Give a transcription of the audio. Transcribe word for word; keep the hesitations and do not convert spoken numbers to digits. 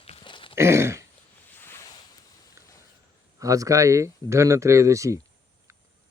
आज काय आहे? धनत्रयोदशी.